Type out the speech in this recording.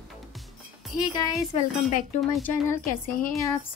Hey guys, welcome back to my channel. कैसे हैं आप?